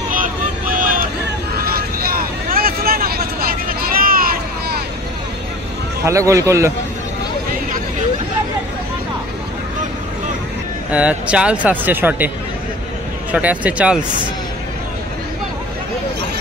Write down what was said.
ভালো গোল করলো। চার্লস আসছে শটে, শটে আসছে চার্লস।